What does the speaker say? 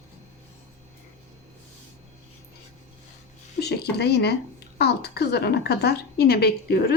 Bu şekilde yine altı kızarana kadar yine bekliyoruz.